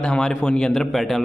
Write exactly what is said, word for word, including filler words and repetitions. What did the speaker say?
हमारे फ़ोन के अंदर पैटर्न।